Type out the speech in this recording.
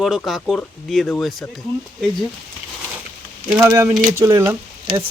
বড় কাঁকড় দিয়ে দেবো এর সাথে। এই যে এভাবে আমি নিয়ে চলে এলাম। এর।